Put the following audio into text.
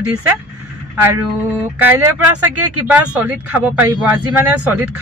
দিছে। আৰু কাইলৈৰ পৰা চাগে কিবা চলিড খাব পাৰিব। আজি মানে চলিড।